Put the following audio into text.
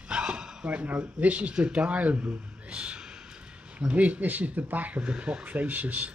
Right now, this is the dial room, this. Now this is the back of the clock faces.